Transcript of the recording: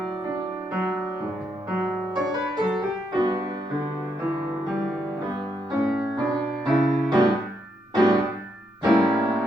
(no speech)